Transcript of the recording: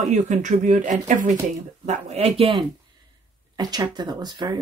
You contribute and everything that way. Again, a chapter that was very